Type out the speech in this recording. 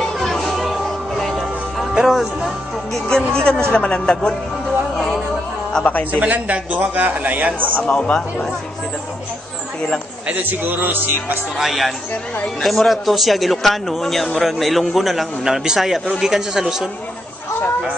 Pero gikan man sila Malandag gud. Ah, baka hindi. Sa Malandag, duha ka alliance. Ah, mao ba? Sige, sige to. Sige lang. Ay, doon siguro si Pastor Ayan. Kay mura to siya Ilocano, nya murag na Ilonggo na lang, na Bisaya, pero gikan siya sa Luzon.